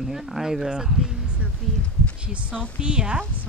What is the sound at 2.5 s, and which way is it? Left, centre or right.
Speech, right.